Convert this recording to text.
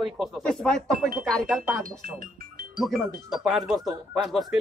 त्यसो भए तपाईँको कार्यकाल 5 वर्ष हो मुख्यमन्त्री। 5 वर्ष, 5 वर्षकै।